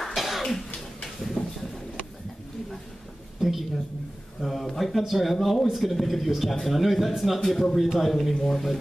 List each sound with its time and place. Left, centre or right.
0.1 s cough: centre
0.7 s a sound: centre
3.3 s a woman's voice: centre